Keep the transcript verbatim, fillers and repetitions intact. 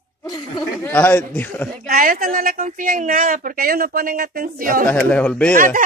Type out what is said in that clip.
Ay, Dios. A esta no le confíen nada porque ellos no ponen atención. Hasta se les olvida. Hasta